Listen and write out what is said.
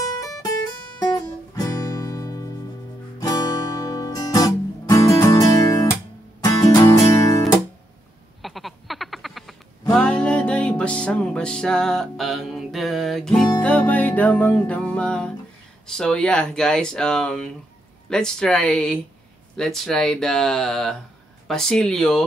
Palad ay basang-basa, ang dagita ba'y damang-dama. So yeah, guys, let's try the Pasilyo.